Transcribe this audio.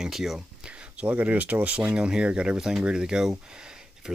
Killed. So all I got to do is throw a sling on here. Got everything ready to go. If you're